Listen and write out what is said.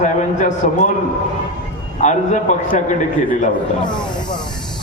साहेबांच्या समोर अर्ज पक्षाकडे केलेला होता.